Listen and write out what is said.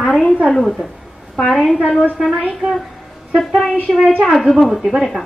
पारायण चालू होतं. पारायण चालू असताना एक 70-80 वयाचे आजोबा होते बरं का.